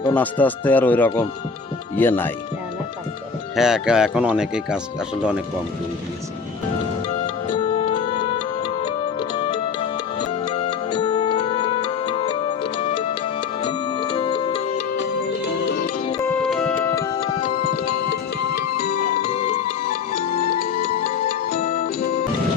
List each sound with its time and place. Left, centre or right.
0.0 s speech: centre
3.5 s speech: centre
7.6 s music: centre
10.2 s music: centre
13.6 s music: centre
16.2 s music: centre
17.4 s music: left
19.2 s music: left